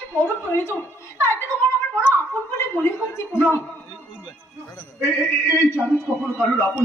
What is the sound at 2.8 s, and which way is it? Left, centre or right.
Speech, left.